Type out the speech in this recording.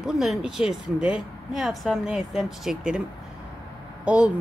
Bunların içerisinde ne yapsam ne etsem çiçeklerim olmuyor.